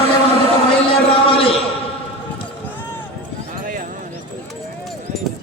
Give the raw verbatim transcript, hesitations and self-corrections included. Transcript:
బయలుదేరి రావాలి.